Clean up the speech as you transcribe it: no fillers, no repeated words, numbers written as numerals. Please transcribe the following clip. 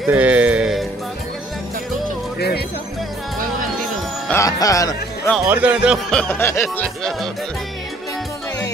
¿Qué es eso? Huevo hervido. Ah, no, ahorita le entramos.